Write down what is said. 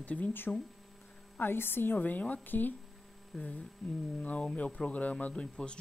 121. Aí sim eu venho aqui no meu programa do imposto.